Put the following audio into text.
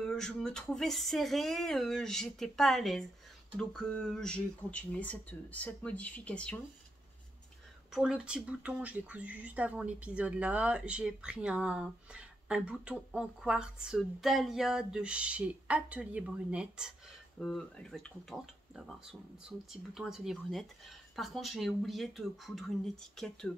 Je me trouvais serrée, j'étais pas à l'aise. Donc j'ai continué cette modification. Pour le petit bouton, je l'ai cousu juste avant l'épisode là. J'ai pris un bouton en quartz Dahlia de chez Atelier Brunette. Elle va être contente d'avoir son petit bouton Atelier Brunette. Par contre, j'ai oublié de coudre une étiquette.